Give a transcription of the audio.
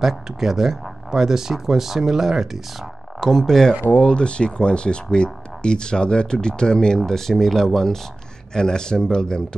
Back together by the sequence similarities. Compare all the sequences with each other to determine the similar ones and assemble them.